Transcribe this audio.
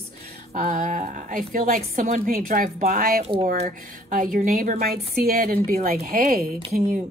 I feel like someone may drive by, or your neighbor might see it and be like, hey, can you